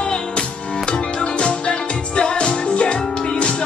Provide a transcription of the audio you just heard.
The road that leads to heaven can't be so.